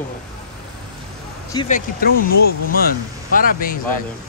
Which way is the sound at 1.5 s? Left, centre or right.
Centre.